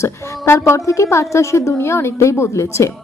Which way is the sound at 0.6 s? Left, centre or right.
Left.